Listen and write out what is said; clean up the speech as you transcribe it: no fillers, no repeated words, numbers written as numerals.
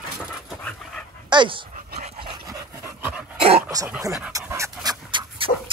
Ace. What's up? Come here.